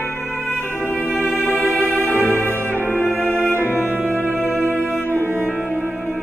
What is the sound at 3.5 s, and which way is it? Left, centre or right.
Music, right.